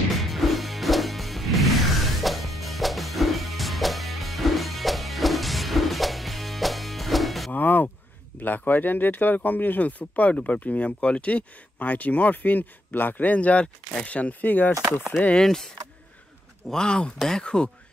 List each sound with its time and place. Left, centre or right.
0.1 s music: centre
7.5 s a sound: left
8.4 s speech: left
15.4 s speech: centre